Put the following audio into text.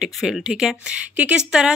Field, ठीक है, कि किस तरह।